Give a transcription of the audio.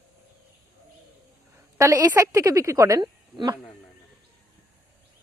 তাহলে এই সাইড থেকে বিক্রি করেন? না না না না।